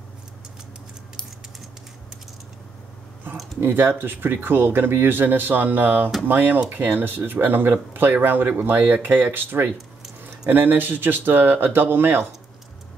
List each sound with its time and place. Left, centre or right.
3.6 s speech: right